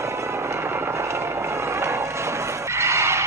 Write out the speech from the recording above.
(no speech)